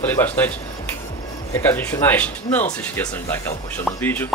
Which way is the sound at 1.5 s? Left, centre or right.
Centre.